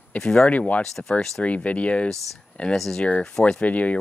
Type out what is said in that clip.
If you've already watched the first three videos and this is your fourth video you're